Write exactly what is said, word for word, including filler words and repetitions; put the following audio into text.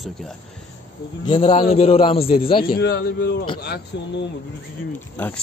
Ukalar. Generalni beraveramiz dedingiz, aka. Generalni beraveramiz. Aksiyon nomer bir yuz yigirma ikki.